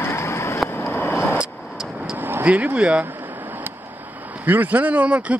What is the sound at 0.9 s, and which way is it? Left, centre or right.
Vehicle, left.